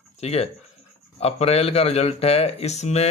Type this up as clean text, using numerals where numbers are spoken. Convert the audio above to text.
ठीक है, अप्रैल का रिजल्ट है। इसमें।